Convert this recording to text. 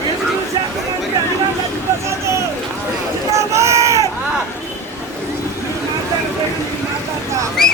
శాఖ మంత్రి అనిల్ ప్రసాద్.